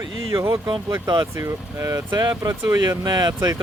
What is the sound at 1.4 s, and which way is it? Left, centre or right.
Speech, right.